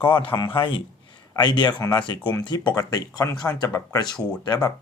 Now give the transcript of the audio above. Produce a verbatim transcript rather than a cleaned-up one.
ก็ทำให้ไอเดียของราศีกุมที่ปกติค่อนข้างจะแบบกระฉูดและแบบ